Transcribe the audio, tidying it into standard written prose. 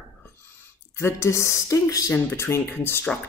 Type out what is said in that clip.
The distinction between constructor